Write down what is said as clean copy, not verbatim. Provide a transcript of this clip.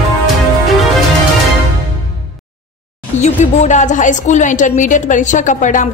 UP board आज high school व intermediate परीक्षा का परिणाम।